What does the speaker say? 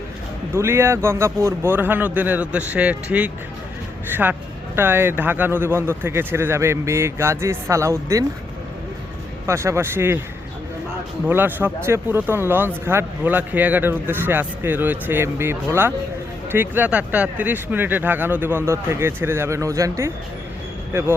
দুলিয়া গঙ্গাপুর বোরহানউদ্দিনের উদ্দেশ্যে ঠিক 7টায় ঢাকা নদীবন্দর থেকে ছেড়ে যাবে এমবি গাজী সালাউদ্দিন। পাশাপাশি ভোলার সবচেয়ে পুরাতন লঞ্চ ঘাট ভোলা খেয়াঘাটের উদ্দেশ্যে আজকে রয়েছে এমবি ভোলা। ঠিক রাত 8টা 30 মিনিটে ঢাকা নদীবন্দর থেকে ছেড়ে যাবে নৌযানটি। এবং